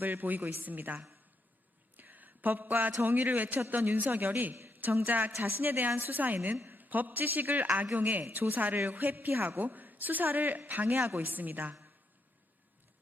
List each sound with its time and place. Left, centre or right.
0.0 s a woman's voice: right
2.0 s a sound: right
3.0 s a woman's voice: right